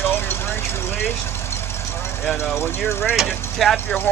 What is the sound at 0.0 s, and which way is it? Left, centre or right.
Vehicle, left.